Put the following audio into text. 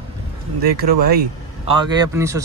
देख रहे हो भाई, आ गए अपनी।